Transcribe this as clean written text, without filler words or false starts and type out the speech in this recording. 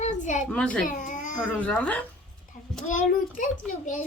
Może różowy? Tak, bo ja też lubię.